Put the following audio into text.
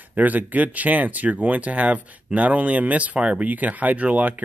There's a good chance you're going to have not only a misfire, but you can hydrolock